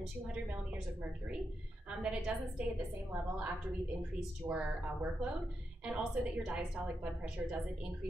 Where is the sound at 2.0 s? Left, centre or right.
Centre.